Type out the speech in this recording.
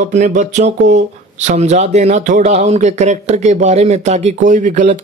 अपने बच्चों को समझा देना थोड़ा उनके करेक्टर के बारे में, ताकि कोई भी गलत।